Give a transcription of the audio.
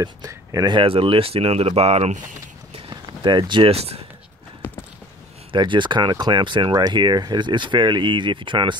And it has a listing under the bottom that just kind of clamps in right here. It's fairly easy if you're trying to